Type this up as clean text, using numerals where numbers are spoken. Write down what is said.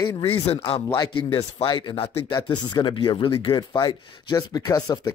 Main reason I'm liking this fight, and I think that this is going to be a really good fight, just because of the